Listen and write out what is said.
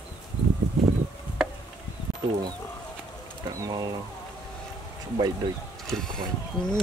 តួដាក់មកស្បែកដូចជ្រូកខ្វៃ។